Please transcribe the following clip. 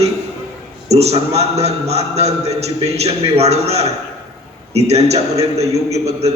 जो सन्मानधन, मानधन, त्यांची पेन्शन मी वाढवणार आहे, ती त्यांच्यापर्यंत योग्य पद्धती.